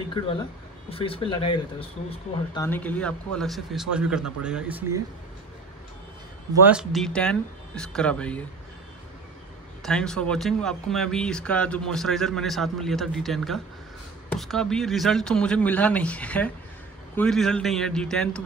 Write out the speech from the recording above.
Liquid वाला वो face पे लगा ही रहता है, तो उसको हटाने के लिए आपको अलग से फेस वॉश भी करना पड़ेगा, इसलिए worst D-tan scrub है ये। Thanks for watching. आपको मैं अभी इसका जो मॉइस्चराइज़र मैंने साथ में लिया था D-tan का, उसका भी रिज़ल्ट तो मुझे मिला नहीं है, कोई रिज़ल्ट नहीं है D-tan तो।